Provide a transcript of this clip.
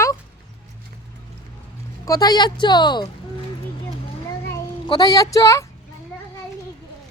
কোথায় যাচ্ছ? কোথায় যাচ্ছ?